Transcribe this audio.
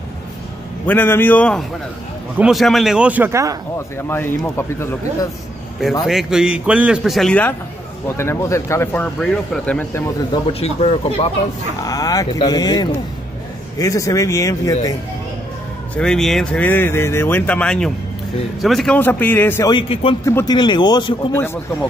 Buenas, mi amigo. Buenas. ¿Cómo se llama el negocio acá? Oh, se llama Imo Papitas Loquitas. Perfecto. ¿Y cuál es la especialidad? Bueno, tenemos el California Burrito, pero también tenemos el Double Cheeseburger con papas. Ah, qué bien. Rico. Ese se ve bien, fíjate. Se ve bien, se ve de buen tamaño. Sí. Se me hace que vamos a pedir ese. Oye, ¿cuánto tiempo tiene el negocio? ¿Cómo es? Tenemos como